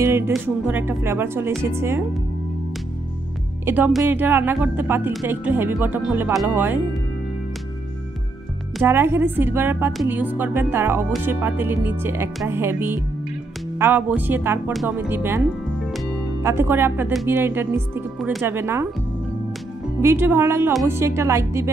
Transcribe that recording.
বিরিয়ানিতে সুন্দর একটা ফ্লেভার চলে এসেছে। এই দম বিরিয়ানিটা রান্না করতে পাতিলটা একটু হেভি বটম হলে ভালো হয়। যারা এখানে সিলভারের পাতিল ইউজ করবেন তারা অবশ্যই পাতিলের নিচে একটা হেভি তাওয়া বসিয়ে তারপর দমে দিবেন, তাতে করে আপনাদের বিরিয়ানিটার নিচ থেকে পুড়ে যাবে না। ভিডিও ভালো লাগলে অবশ্যই একটা লাইক দিবেন।